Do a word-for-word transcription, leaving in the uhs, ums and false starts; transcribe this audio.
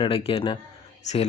ഇടയ്ക്ക് തന്നെ സെയിൽ.